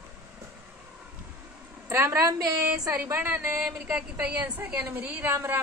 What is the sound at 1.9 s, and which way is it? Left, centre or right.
A woman's voice, right.